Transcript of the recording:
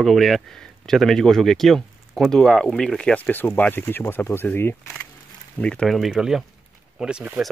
Ureia diretamente igual eu joguei aqui, ó. Quando o micro aqui, as pessoas batem aqui, deixa eu mostrar pra vocês aqui. O micro também no micro ali, ó. Quando esse micro começa